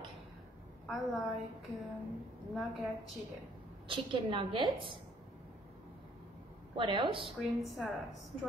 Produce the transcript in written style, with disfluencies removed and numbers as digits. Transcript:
I like nugget chicken. Chicken nuggets. What else? Green salad.